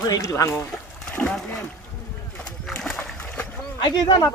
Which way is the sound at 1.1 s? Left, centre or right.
Centre.